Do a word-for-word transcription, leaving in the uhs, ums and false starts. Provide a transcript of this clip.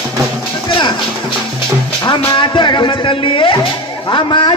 అమ్మా దుర్గమ్మ తల్లి, అమ్మా.